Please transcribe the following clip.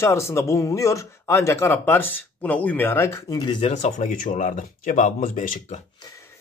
Çağrısında bulunuyor. Ancak Araplar buna uymayarak İngilizlerin safına geçiyorlardı. Cevabımız B şıkkı.